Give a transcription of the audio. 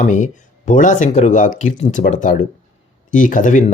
భోళాశంకరుగా కీర్తించబడతాడు. ఈ కథ విన్న.